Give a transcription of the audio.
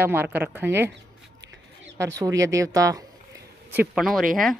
मार कर रखेंगे। और सूर्य देवता छिपन हो रहे हैं।